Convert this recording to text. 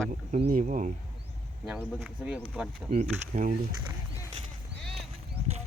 มันมีบ่ ย่างไปเบิ่งสเวียเบิ่งก่อน ย่างดู